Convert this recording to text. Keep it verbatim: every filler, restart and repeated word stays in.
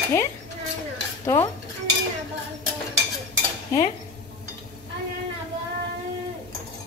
હે તો હે?